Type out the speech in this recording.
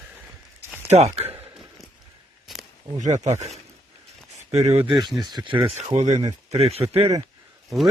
Так. Уже так з періодичністю через хвилини 3-4.